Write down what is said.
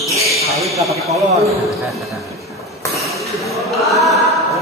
Sawit nggak pakai kolor.